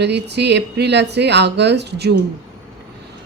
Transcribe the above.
দিচ্ছি, এপ্রিল আছে, August, June.